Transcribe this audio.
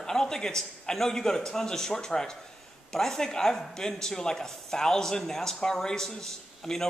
I don't think it's, I know you go to tons of short tracks, but I think I've been to like 1,000 NASCAR races. I mean,